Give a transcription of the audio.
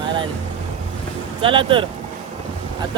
चला तर. आता.